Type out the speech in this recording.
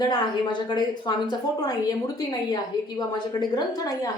आहे, माझ्याकडे स्वामींचा फोटो नाही आहे, मूर्ती नाही आहे किंवा माझ्याकडे ग्रंथ नाही आहे.